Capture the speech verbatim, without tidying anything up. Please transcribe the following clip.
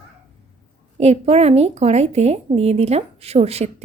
এরপর আমি কড়াইতে দিয়ে দিলাম সর্ষের তেল।